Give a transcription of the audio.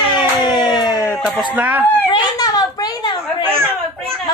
Tapos na? Pray na, mag-pray na, mag-pray na. Mag-pray na.